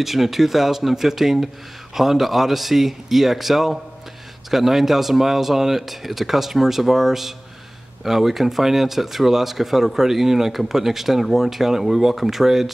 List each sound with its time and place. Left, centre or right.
0.0 s a man's voice: centre